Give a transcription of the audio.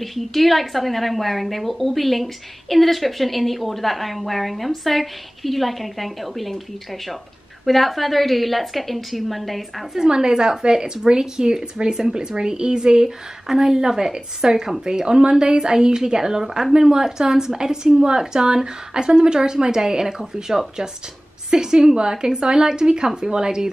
If you do like something that I'm wearing, they will all be linked in the description in the order that I am wearing them. So if you do like anything, it will be linked for you to go shop. Without further ado, let's get into Monday's outfit. This is Monday's outfit. It's really cute, it's really simple, it's really easy, and I love it. It's so comfy. On Mondays, I usually get a lot of admin work done, some editing work done. I spend the majority of my day in a coffee shop just sitting working, so I like to be comfy while I do